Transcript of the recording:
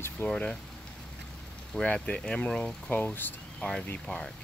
Florida. We're at the Emerald Coast RV Park.